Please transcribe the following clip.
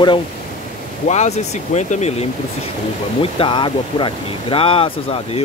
Foram quase 50 milímetros de chuva, muita água por aqui, graças a Deus.